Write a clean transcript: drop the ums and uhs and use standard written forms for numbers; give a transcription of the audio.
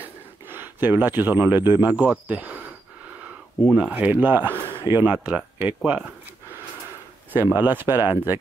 Sì, là ci sono le due magotte, una è là e un'altra è qua. Siamo alla speranza.